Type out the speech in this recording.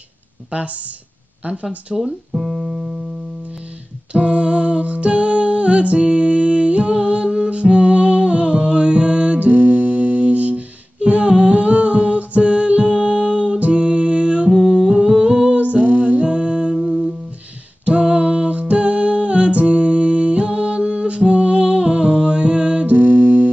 Bass. Anfangston. Tochter Zion, freue dich, jauchze laut Jerusalem. Tochter Zion, freue dich.